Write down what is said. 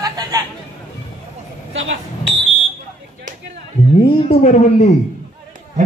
மீண்டும் ஒரு புள்ளி.